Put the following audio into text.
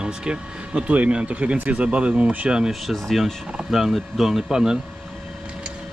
No tutaj miałem trochę więcej zabawy, bo musiałem jeszcze zdjąć dolny panel.